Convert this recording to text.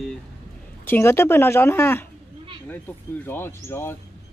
Chỉ có tới bữa nó rõ ha. Lấy tôi cứ rõ chỉ rõ.